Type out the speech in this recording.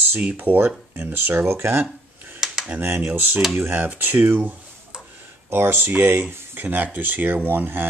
C port in the ServoCAT. And then you'll see you have two RCA connectors here. One